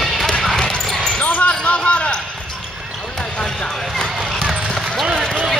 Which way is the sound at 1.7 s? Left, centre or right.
Left.